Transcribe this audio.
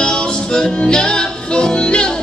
Lost, but not for nothing.